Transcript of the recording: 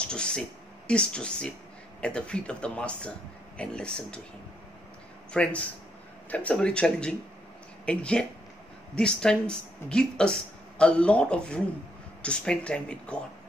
To sit is to sit at the feet of the Master and listen to him. Friends, times are very challenging, and yet these times give us a lot of room to spend time with God.